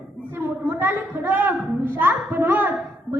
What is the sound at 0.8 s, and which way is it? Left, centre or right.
A woman's voice, right.